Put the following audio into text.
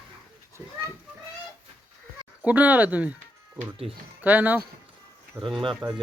कुठून आला तुम्ही? कुर्टी. काय नाव? रंगनाथ.